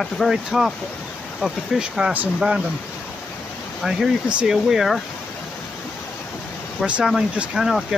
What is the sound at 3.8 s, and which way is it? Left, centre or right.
Speech, centre.